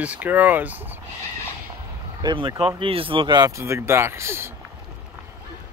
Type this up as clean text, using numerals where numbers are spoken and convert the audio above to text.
Christ. Even the cockies look after the ducks.